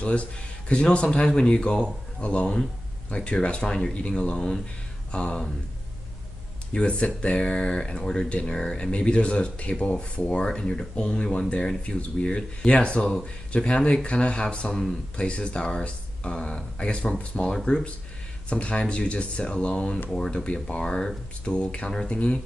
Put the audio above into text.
Because you know sometimes when you go alone, like to a restaurant and you're eating alone, you would sit there and order dinner, and maybe there's a table of four and you're the only one there and it feels weird. Yeah, so Japan, they kind of have some places that are, I guess, from smaller groups. Sometimes you just sit alone, or there'll be a bar stool counter thingy.